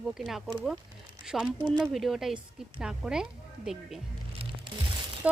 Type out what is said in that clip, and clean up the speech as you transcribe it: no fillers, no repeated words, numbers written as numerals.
কি না করব, সম্পূর্ণ ভিডিওটা স্কিপ না করে দেখবে। তো।